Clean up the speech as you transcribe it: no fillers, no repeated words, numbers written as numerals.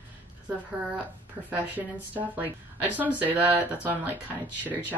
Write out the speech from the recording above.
Because of her profession and stuff. Like, I just want to say that. That's why I'm like kind of chitter.